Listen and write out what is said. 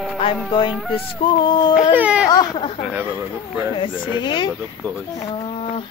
I'm going to school. I have a lot of friends there. See? A lot of toys. Oh.